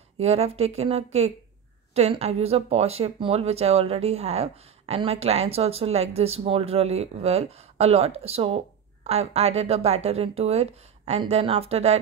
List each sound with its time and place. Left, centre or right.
0.2 s speech: right